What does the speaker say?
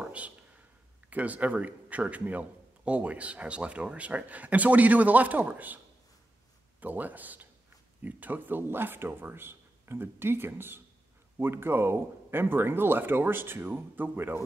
Because every church meal always has leftovers, right? And so what do you do with the leftovers? The list. You took the leftovers, and the deacons would go and bring the leftovers to the widow.